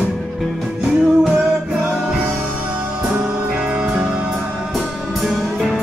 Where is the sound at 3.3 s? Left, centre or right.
Centre.